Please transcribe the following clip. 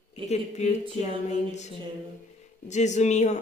E che più ti ama in cielo. Gesù mio,